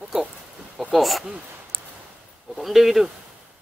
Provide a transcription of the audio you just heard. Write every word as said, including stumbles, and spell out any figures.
Pokok. Pokok. Hmm. Pokok benda gitu.